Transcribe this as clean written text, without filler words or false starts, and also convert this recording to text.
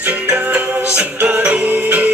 Somebody.